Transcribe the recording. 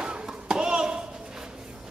Hold.